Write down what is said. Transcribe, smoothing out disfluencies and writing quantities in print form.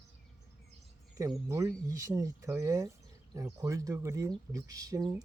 물 20리터에 골드그린 60